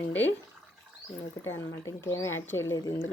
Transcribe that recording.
అండి. ఒకటే అనమాట, ఇంకేమీ యాడ్ చేయలేదు ఇందులో.